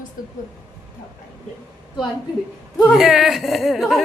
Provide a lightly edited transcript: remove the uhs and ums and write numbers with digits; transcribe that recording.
मस्त. तो अलीकडे.